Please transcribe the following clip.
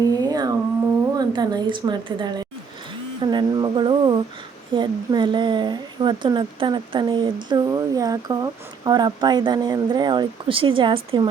ಅಮ್ಮು ಅಂತ ನೈಸ್ ಮಾಡ್ತಿದ್ದಾಳೆ. ನನ್ನ ಮಗಳು ಎದ್ಮೇಲೆ ಇವತ್ತು ನಗ್ತಾ ನಗ್ತಾನೆ ಎದ್ಲು. ಯಾಕೋ ಅವ್ರ ಅಪ್ಪ ಇದ್ದಾನೆ ಅಂದರೆ ಅವಳಿಗೆ ಖುಷಿ ಜಾಸ್ತಿ.